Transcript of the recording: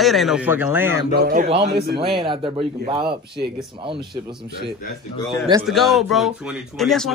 It ain't no fucking land, bro. In Oklahoma, there's some land out there, bro. You can buy up shit, get some ownership or some shit. That's the goal. That's the goal, bro. 2020, And that's what